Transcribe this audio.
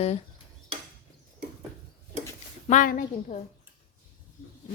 มาแล้วแม่กินเพอ.